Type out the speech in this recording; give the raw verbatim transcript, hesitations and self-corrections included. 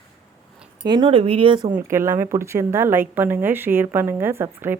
என்னோடய வீடியோஸ் உங்களுக்கு எல்லாமே பிடிச்சிருந்தா லைக் பண்ணுங்கள், ஷேர் பண்ணுங்கள், சப்ஸ்கிரைப்.